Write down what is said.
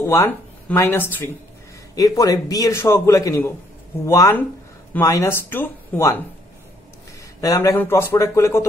1 -3। এরপরে বি এর সহগগুলোকে নিব 1 -2 1। তাহলে আমরা এখন ক্রস প্রোডাক্ট করলে কত?